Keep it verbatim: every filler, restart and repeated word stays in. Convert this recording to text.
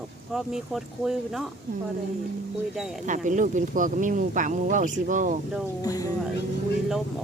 พอมีคนคุยเนาะพอได้คุยได้อัน ถ้าเป็นลูกเป็นผัวก็มีหมู่ปากหมู่เว้าสิบ่ โดยว่าเออคุยล้ม.